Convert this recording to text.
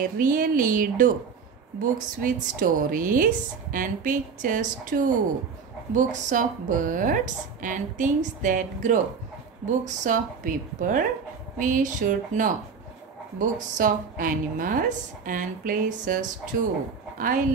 Really do. Books with stories and pictures too. Books of birds and things that grow. Books of people we should know. Books of animals and places too. I